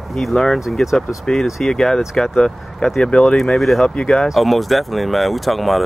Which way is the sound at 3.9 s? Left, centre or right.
Centre.